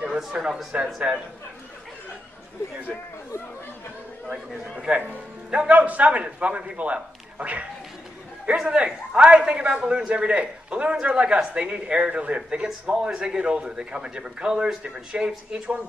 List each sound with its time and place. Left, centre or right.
0.0 s a man's voice: centre
4.3 s a man's voice: centre
4.9 s a man's voice: right; by 15.7 s centre